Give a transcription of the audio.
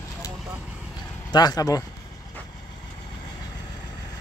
Tá bom.